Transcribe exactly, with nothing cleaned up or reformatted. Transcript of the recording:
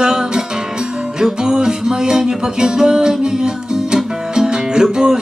Любовь моя, не покидай меня, любовь.